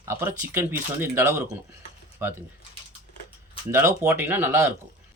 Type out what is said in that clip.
அப்புறம் chicken piece வந்து இந்த அளவு இருக்கணும். பார்த்துங்க, இந்த அளவு போட்டிங்கன்னா நல்லாயிருக்கும்.